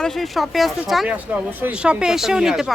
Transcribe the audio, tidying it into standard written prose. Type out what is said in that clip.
সরাসরি শপে আসতে চান, শপে আসলে অবশ্যই শপে এসেও নিতে পারবেন।